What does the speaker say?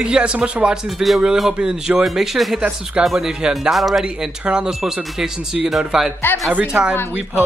Thank you guys so much for watching this video. Really hope you enjoyed. Make sure to hit that subscribe button if you have not already and turn on those post notifications so you get notified every time we post.